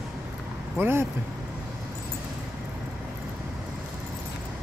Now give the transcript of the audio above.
What happened?